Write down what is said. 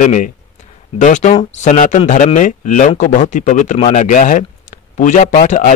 में। दोस्तों, सनातन धर्म में लौंग को बहुत ही पवित्र माना गया है। पूजा पाठ।